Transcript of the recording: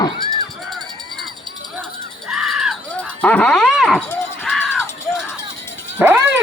ఆహా!